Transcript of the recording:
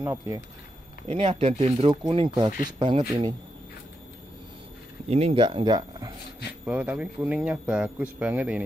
Nop ya. Ini ada dendro kuning bagus banget ini. Ini enggak bau, tapi kuningnya bagus banget ini.